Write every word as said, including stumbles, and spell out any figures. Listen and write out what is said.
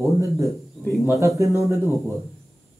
ඕනේ නැද්ද? මතක් වෙන්න ඕනේ නැද්ද මොකවත්?